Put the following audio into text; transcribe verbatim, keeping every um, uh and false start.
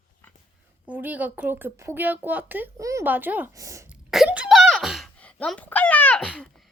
우리가 그렇게 포기할 것 같아? 응, 맞아. 큰 주먹! 난 포칼라!